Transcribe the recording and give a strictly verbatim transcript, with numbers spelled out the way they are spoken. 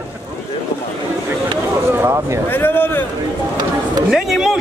Správně. Není.